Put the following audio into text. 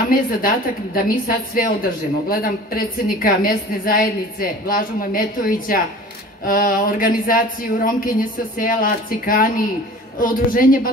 Nama je zadatak da mi sad sve održimo. Gledam predsednika mjesne zajednice Blažu Mehmetovića, organizaciju Romkinje sa sela, Cikani, Udruženje.